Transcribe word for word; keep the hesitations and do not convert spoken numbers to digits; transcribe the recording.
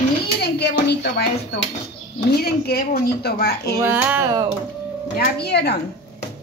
Miren qué bonito va esto. Miren qué bonito va esto. Wow. ¿Ya vieron?